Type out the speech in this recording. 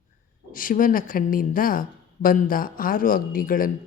ಶಿವನ ಕಣ್ಣಿಂದ ಬಂದ ಆರು ಅಗ್ನಿಗಳನ್ನು.